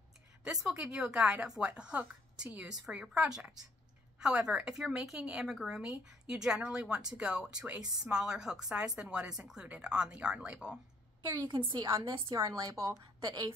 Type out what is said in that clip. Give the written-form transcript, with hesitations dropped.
This will give you a guide of what hook to use for your project. However, if you're making amigurumi, you generally want to go to a smaller hook size than what is included on the yarn label. Here you can see on this yarn label that a